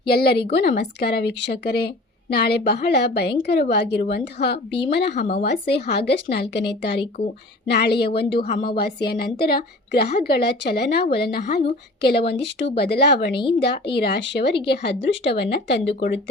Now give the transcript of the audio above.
ಎಲ್ಲರಿಗೂ ನಮಸ್ಕಾರ ವೀಕ್ಷಕರೇ. ನಾಳೆ ಬಹಳ ಭಯಂಕರವಾಗಿರುವಂತಹ ಭೀಮನ ಅಮಾವಾಸ್ಯೆ ಆಗಸ್ಟ್ 4ನೇ ತಾರೀಕು. ನಾಳೆಯ ಒಂದು ಅಮಾವಾಸ್ಯೆಯ ನಂತರ ಗ್ರಹಗಳ ಚಲನಾವಲನ ಹಾಗೂ ಕೆಲವೊಂದಿಷ್ಟು ಬದಲಾವಣೆಯಿಂದ ಈ ರಾಶಿಯವರಿಗೆ ಅದೃಷ್ಟವನ್ನು ತಂದುಕೊಡುತ್ತದೆ.